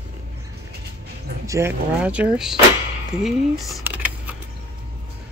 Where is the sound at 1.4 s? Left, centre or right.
Centre.